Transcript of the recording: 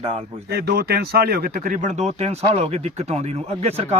ایہہ 2-3 سال ہی ہو گئے، تقریباً 2-3 سال ہو گئے دقت آؤندی نوں۔ اگے سرکار۔